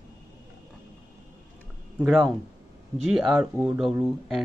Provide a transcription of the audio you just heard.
Ground, GROWND।